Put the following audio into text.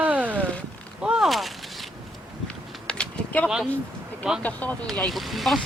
와. 100개밖에 없어가지고 야, 이거 금방.